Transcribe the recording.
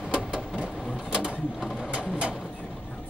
Mettbrötchen Schinken oder auch Käsebrötchen.